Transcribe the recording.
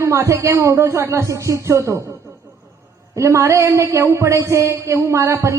માથે કેમ ઓઢો છો, આટલા શિક્ષિત છો તો? એટલે મારે એમને કહેવું પડે છે કે હું મારા પરિવાર.